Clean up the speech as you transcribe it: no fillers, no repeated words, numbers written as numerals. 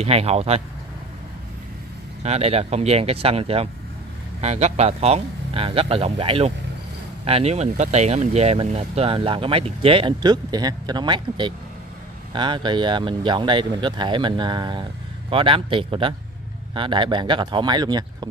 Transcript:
Hai hồ thôi. Đây là không gian cái sân anh chị không? Rất là thoáng, rất là rộng rãi luôn. Nếu mình có tiền mình về mình làm cái máy tiết chế ở trước chị ha, cho nó mát anh chị. Đó, thì mình dọn đây thì mình có thể mình có đám tiệc rồi đó. Đại bàn rất là thoải mái luôn nha. Không.